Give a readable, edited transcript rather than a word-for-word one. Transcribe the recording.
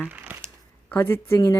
거짓 증인은